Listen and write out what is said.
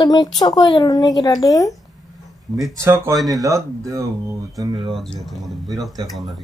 ମିଛ କହିଦେଲୁନି କି ଡାଡି? ମିଛ କହିନି ଲୋ, ତୁମେ ର ଝିଅ, ତ ମତେ ବିରକ୍ତିଆ କରନା।